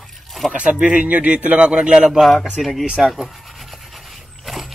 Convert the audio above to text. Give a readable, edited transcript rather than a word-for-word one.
Baka sabihin nyo dito lang ako naglalaba kasi nag-iisa ako.